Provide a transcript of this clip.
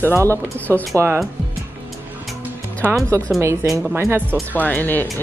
It all up with the sauce pois. Tom's looks amazing, but mine has sauce pois in it.